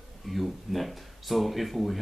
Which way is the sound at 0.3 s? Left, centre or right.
Centre.